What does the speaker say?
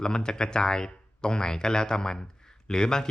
แล้วมันจะกระจายตรงไหนก็แล้วแต่มัน หรือบางที